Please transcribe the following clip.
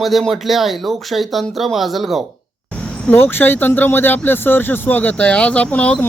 मध्ये म्हटले आहे. लोकशाही तंत्र, माजलगाव. लोकशाही तंत्रामध्ये आपले सहर्ष स्वागत आहे. आज आपण आहोत.